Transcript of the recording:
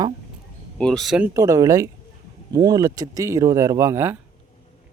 ஒரு சென்ட்டோட விலை 3,20,000 ரூபாங்க.